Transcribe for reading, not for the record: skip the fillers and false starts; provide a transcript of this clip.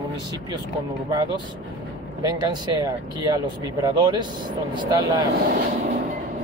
Municipios conurbados, vénganse aquí a Los Vibradores, donde está la